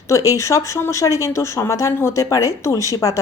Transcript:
তো এই সব সমস্যারই কিন্তু সমাধান হতে পারে তুলসী পাতা।